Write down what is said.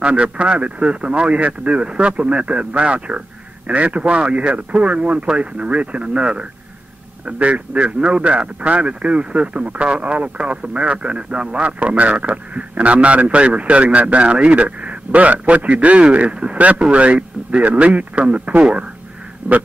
Under a private system, all you have to do is supplement that voucher, and after a while you have the poor in one place and the rich in another. There's no doubt the private school system all across America, and it's done a lot for America, and I'm not in favor of shutting that down either. But what you do is to separate the elite from the poor.